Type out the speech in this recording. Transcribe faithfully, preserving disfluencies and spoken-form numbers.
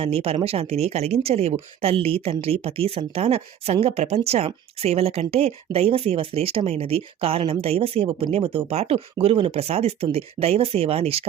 పరమశాంతిని కలిగించలేవు. తల్లి, తండ్రి, పతి, సంతాన, సంఘ, ప్రపంచ సేవల కంటే దైవసేవ శ్రేష్టమైనది. కారణం, దైవసేవ పుణ్యముతో పాటు గురువును ప్రసాదిస్తుంది. దైవసేవ నిష్కా.